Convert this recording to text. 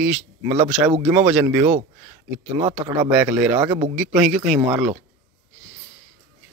मतलब शायद बुग्गी में वजन भी हो, इतना तकड़ा बैक ले रहा कि बुग्गी कहीं के कहीं मार लो।